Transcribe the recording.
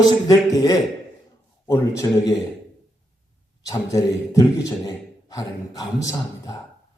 모습이 될 때에 오늘 저녁에 잠자리에 들기 전에 하나님 감사합니다.